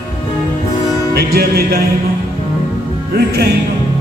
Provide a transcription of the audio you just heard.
Medeɛ medan no retwɛn no.